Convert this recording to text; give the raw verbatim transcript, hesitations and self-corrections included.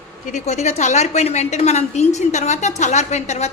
ఇది కొద్దిగా చల్లారిపోయిన వెంటనే మనం దించిన తర్వాత, చల్లారిపోయిన తర్వాత.